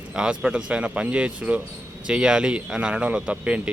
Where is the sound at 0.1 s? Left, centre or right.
Centre.